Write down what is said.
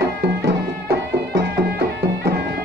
(no speech)